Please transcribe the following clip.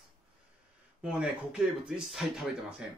もうね、固形物一切食べてません。